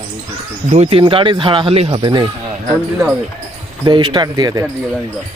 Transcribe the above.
2-3 গাড়ি ঝাড়া হলেই হবে নেই। ফোন দিলে হবে। দে, স্টার্ট দিয়ে দে। দিয়ে।